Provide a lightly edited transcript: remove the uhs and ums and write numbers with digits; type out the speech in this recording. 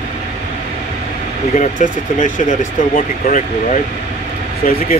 We're gonna test it to make sure that it's still working correctly, right? So as you can